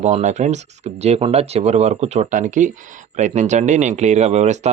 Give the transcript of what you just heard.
బాగున్నాయి friends. Skip చేయకుండా చివరి వరకు చూడటానికి ప్రయత్నించండి, నేను క్లియర్గా వివరిస్తాను.